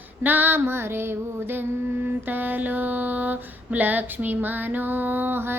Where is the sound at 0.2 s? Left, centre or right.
Right.